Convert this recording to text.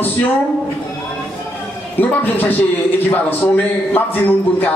Nou p ap janm chèche ekivalans non, men m ap di nou pou n ka.